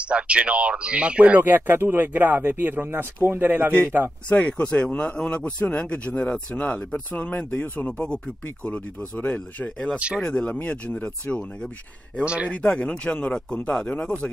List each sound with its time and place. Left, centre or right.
0.0 s speech: centre
1.5 s speech: right
4.3 s speech: left
7.8 s speech: centre
9.9 s speech: centre
10.2 s speech: centre